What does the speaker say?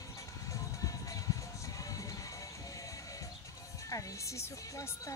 Allez, ici sur place.